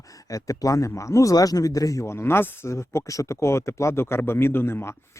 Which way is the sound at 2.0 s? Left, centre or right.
Left.